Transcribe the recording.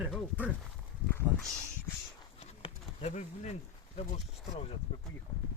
Я би, блін, треба було штраф взяти, би поїхав.